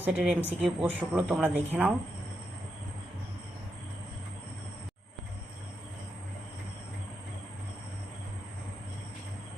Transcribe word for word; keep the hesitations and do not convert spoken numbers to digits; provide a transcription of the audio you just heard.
সেটের এমসিকিউ প্রশ্নগুলো তোমরা দেখে নাও।